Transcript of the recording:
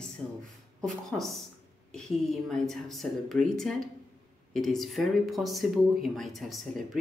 Myself, of course, he might have celebrated. It is very possible he might have celebrated.